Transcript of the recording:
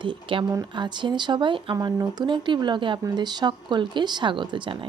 কেমন আছেন সবাই? আমার নতুন একটি ব্লগে আপনাদের সকলকে স্বাগত জানাই।